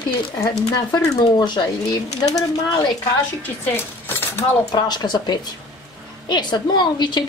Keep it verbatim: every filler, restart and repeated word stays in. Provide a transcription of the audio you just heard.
Na vrh noža ili na vrh male kašičice malo praška za pecivo. E sad, mnogi će